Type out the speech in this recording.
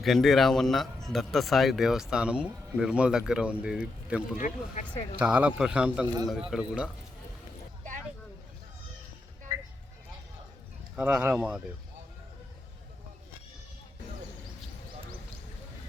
గండి రామన్న దత్తసాయి దేవస్థానము నిర్మల్ దగ్గర ఉంది. ఇది టెంపుల్ చాలా ప్రశాంతంగా ఉన్నది ఇక్కడ కూడా. హర హర మహాదేవ్.